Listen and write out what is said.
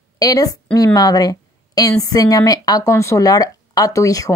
Eres mi madre, enséñame a consolar a tu hijo.